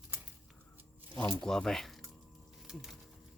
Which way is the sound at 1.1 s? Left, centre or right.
Left.